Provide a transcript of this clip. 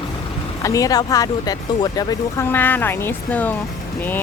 อันนี้เราพาดูแต่ตูด เดี๋ยวไปดูข้างหน้าหน่อยนิดนึง นี่